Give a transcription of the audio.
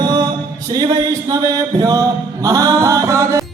Shri వైష్ణవేభ్యో మహాభాగవత.